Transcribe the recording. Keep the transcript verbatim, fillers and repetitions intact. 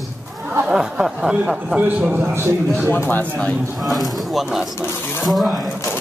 The first ones I've seen this Who won last night? Who won last night? Do you know? All right.